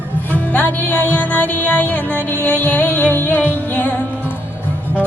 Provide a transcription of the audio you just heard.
Nadia, Nadia, Nadia, ye, ye, ye, ye.